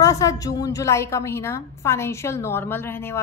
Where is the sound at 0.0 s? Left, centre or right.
Centre.